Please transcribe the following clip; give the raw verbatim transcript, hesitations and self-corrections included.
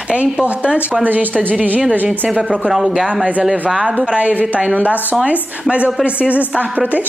É importante quando a gente está dirigindo, a gente sempre vai procurar um lugar mais elevado para evitar inundações, mas eu preciso estar protegido.